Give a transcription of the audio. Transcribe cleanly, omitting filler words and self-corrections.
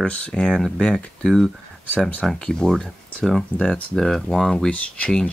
And back to Samsung keyboard. So that's the one which changed.